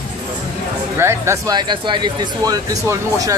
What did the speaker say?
Right? That's why this whole notion.